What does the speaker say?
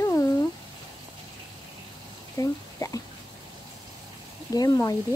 Gemoy dia.